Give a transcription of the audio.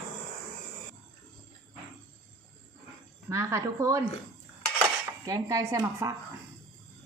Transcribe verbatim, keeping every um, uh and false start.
มาค่ะทุกคน แกงไก่ใส่หมักฟัก